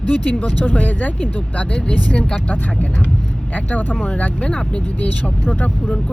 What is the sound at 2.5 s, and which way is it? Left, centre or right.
Speech, left.